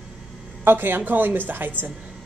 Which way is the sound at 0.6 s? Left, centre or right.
Right.